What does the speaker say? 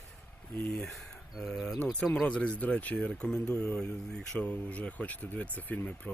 І ну, в цьому розрізі, до речі, рекомендую, якщо вже хочете дивитися фільми про.